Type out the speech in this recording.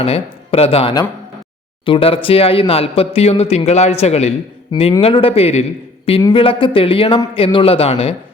പ്രധാനം. തുടർച്ചയായി 41 തിങ്കളാഴ്ചകളിൽ നിങ്ങളുടെ പേരിൽ പിൻവിളക്ക് തെളിയണം എന്നുള്ളതാണ്.